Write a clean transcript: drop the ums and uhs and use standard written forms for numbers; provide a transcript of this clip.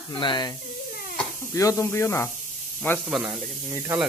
नहीं पियो, तुम पियो ना, मस्त बना है लेकिन मीठा लग।